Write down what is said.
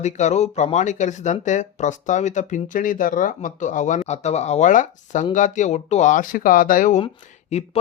ಅಧಿಕಾರವು ಪ್ರಮಾಣೀಕರಿಸಿದಂತೆ ಪ್ರಸ್ತಾವಿತ ಪಿಂಚಣಿದಾರರ ಮತ್ತು ಅವನ ಅಥವಾ ಅವಳ ಸಂಗಾತಿಯ ಒಟ್ಟು ವಾರ್ಷಿಕ ಆದಾಯವು.